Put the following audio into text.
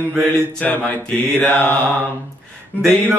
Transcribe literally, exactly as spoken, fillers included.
വെളിച്ചമായി തീരാം. ദൈവ.